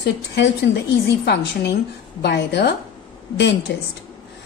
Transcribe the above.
So it helps in the easy functioning by the dentist.